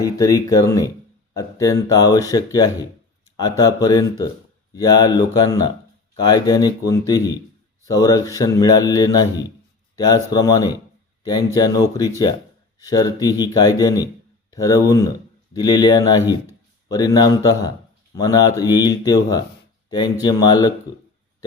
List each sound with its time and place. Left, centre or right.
0.0 s speech: centre